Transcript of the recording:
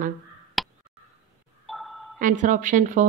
Answer option 4.